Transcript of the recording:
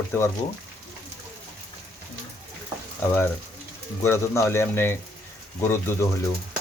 করতে পারবো। আবার গুঁড়া দুধ না হলে এমনি গরুর দুধও হলেও।